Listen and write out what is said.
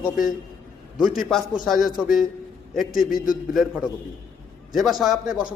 Copy, দুইটি passport সাইজের ছবি, একটি বিদ্যুৎ বিলের ফটোকপি। যে বাসায় আপনি বসবাস।